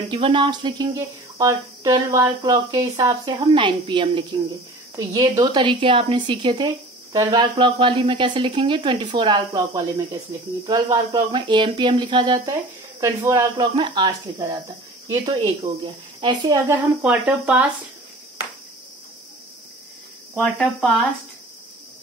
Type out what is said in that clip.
21 hours लिखेंगे और 12 our clock के हिसाब से हम 9 PM लिखेंगे। तो ये दो तरीके आपने सीखे थे। 12 our clock वाली में कैसे लिखेंगे, 24 our clock वाले में कैसे लिखेंगे। 12 our clock में AM PM लिखा जाता है, 24 our clock में आवर्स लिखा जाता है। ये तो एक हो गया। ऐसे अगर हम क्वार्टर पास्ट।